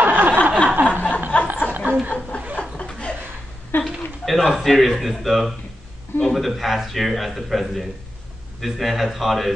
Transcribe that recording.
In all seriousness though, over the past year as the president, this man has taught us.